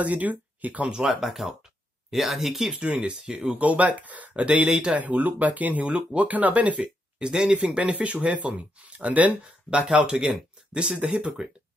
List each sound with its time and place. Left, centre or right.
0.0 s speech: right
1.0 s speech: centre
2.8 s speech: right
3.5 s speech: right
4.4 s speech: right
4.9 s speech: right
6.8 s speech: right
9.9 s speech: right